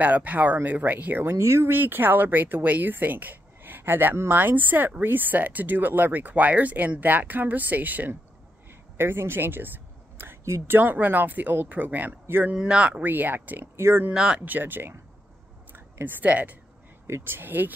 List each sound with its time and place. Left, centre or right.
0.0 s speech: right
1.3 s speech: right
1.7 s speech: right
8.9 s a sound: right
10.4 s speech: right
10.8 s speech: right
12.5 s speech: centre
13.0 s speech: right
13.7 s speech: right
14.1 s speech: centre
14.4 s speech: right
17.1 s speech: right